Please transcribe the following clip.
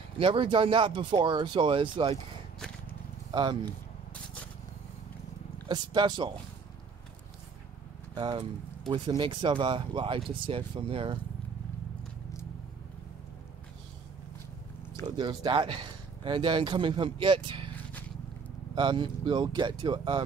Never done that before, so it's like a special with a mix of what I just said from there. So there's that. And then coming from it, we'll get to